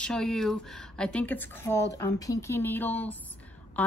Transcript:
Show you, I think it's called Pinky Needles.